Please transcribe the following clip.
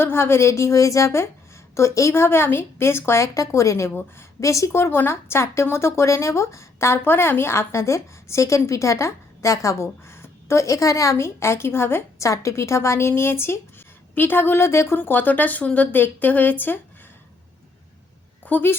সুন্দরভাবে রেডি হয়ে যাবে। তো এইভাবে আমি বেশ কয়েকটা করে নেব, বেশি করব না, 4টে মতো করে নেব। তারপরে আমি আপনাদের সেকেন্ড পিঠাটা দেখাবো। তো এখানে আমি একইভাবে 4টে পিঠা বানিয়ে নিয়েছি। পিঠাগুলো দেখুন কতটা সুন্দর দেখতে হয়েছে, খুবই।